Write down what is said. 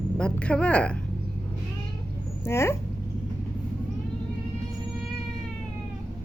ভাত খাবা? হ্যাঁ।